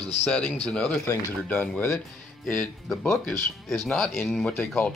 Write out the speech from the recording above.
The settings and other things that are done with it, the book is not in what they call